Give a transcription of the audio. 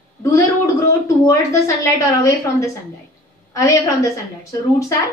Do the root grow towards the sunlight or away from the sunlight? Away from the sunlight. So roots are